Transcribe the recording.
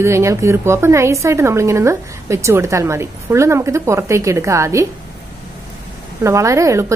കഴിഞ്ഞാൽ കീറിപ്പോകും. അപ്പൊ നൈസായിട്ട് നമ്മളിങ്ങനെ ഒന്ന് വെച്ച് കൊടുത്താൽ മതി. ഫുള്ള് നമുക്കിത് പുറത്തേക്ക് എടുക്കാം ആദ്യം. വളരെ എളുപ്പത്തിൽ.